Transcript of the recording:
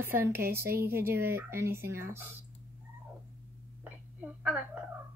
Phone case, so you could do it anything else. Okay.